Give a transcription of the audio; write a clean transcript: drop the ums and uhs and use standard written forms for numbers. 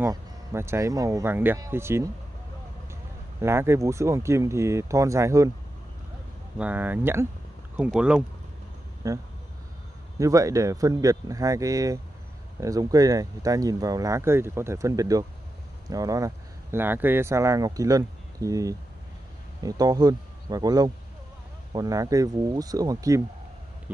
Ngọt và trái màu vàng đẹp khi chín. Lá cây vú sữa hoàng kim thì thon dài hơn và nhẵn, không có lông. Như vậy để phân biệt hai cái giống cây này thì ta nhìn vào lá cây thì có thể phân biệt được. Đó là lá cây sa la ngọc kỳ lân thì to hơn và có lông, còn lá cây vú sữa hoàng kim.